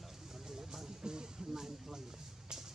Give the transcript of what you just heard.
បានណែនផ្លូវ។